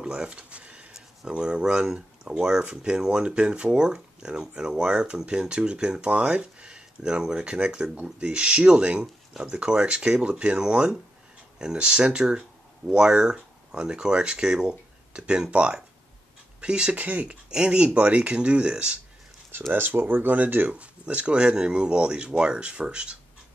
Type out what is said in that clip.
Left. I'm going to run a wire from pin 1 to pin 4 and a wire from pin 2 to pin 5. Then I'm going to connect the shielding of the coax cable to pin 1 and the center wire on the coax cable to pin 5. Piece of cake. Anybody can do this. So that's what we're going to do. Let's go ahead and remove all these wires first.